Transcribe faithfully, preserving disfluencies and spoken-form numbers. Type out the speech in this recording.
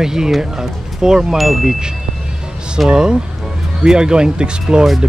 Here at Four Mile Beach. So we are going to explore the